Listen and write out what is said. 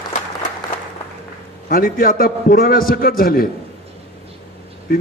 आणि ती आता पुराव्यासकट झाली आहे.